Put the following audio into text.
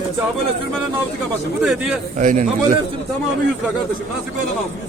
Böyle sürmeden nabzı kapatın. Bu da hediye. Ama Aynen, güzel. hepsinin tamamı 100 lira kardeşim. Nasip olan al.